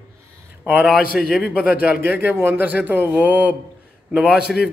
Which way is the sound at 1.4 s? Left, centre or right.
Centre.